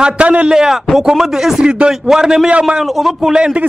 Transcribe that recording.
Hatana leya hukuumadda isridoy warnimiya ma udubkun le intiga.